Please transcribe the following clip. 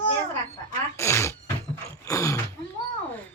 అమ్మో.